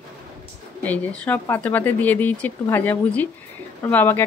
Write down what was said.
এই যে সব পাতে পাতে দিয়ে দিয়েছি একটু ভাজাভুজি। ওর বাবাকে।